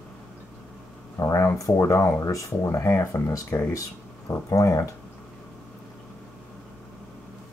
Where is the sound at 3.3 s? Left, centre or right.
Left.